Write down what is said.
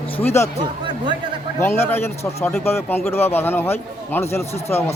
সুবিধার্থে গঙ্গাটা যেন সঠিকভাবে কংক্রিটভাবে বাঁধানো হয়, মানুষ যেন সুস্থভাবে।